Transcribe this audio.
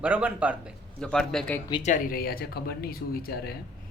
બરોબર ને પાર્થભાઈ? જો પાર્થભાઈ કંઈક વિચારી રહ્યા છે, ખબર નહીં શું વિચારે છે.